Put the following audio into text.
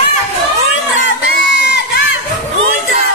Ultra mega! Ultra.